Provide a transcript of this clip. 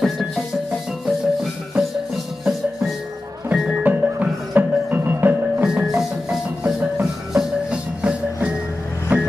(no speech)